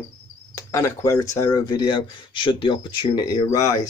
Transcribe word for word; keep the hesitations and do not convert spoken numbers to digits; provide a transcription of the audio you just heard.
and a Querétaro video should the opportunity arise.